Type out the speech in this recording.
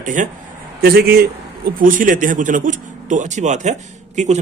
हैं, जैसे कि वो पूछ ही लेते हैं कुछ ना कुछ, तो अच्छी बात है कि कुछ।